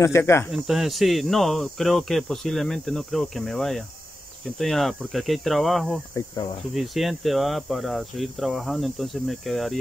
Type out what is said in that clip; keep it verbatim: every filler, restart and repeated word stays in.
Hacia acá. Entonces sí, no, creo que posiblemente no creo que me vaya. Entonces ya, porque aquí hay trabajo, Hay trabajo. Suficiente, va, para seguir trabajando, entonces me quedaría.